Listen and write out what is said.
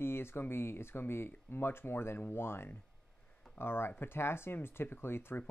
It's going to be much more than 1. All right, potassium is typically 3.